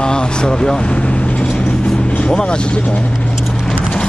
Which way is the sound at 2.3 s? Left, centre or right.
Left.